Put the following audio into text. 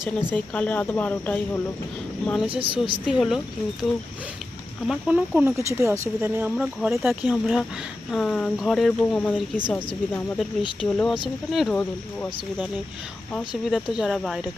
না, সেই কাল রাত 12টাই হলো, মানুষের স্বস্তি হলো। কিন্তু আমার কোনো কিছুতেই অসুবিধা নেই। আমরা ঘরে থাকি, আমরা ঘরের বউ, আমাদের কিসে অসুবিধা? আমাদের বৃষ্টি হলেও অসুবিধা নেই, রোদ হলেও অসুবিধা নেই। অসুবিধা তো যারা বাইরে।